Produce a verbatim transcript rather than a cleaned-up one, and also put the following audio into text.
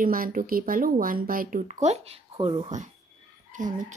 মানটো কি পালোঁ? ওৱান বাই টুতকৈ সৰু হয়। আমি।